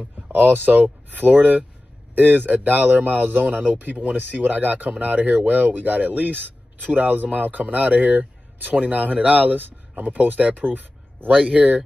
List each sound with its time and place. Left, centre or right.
0.3 s speech: right
2.1 s speech: right
3.2 s speech: right
3.4 s speech: right
3.7 s speech: right
11.5 s speech: right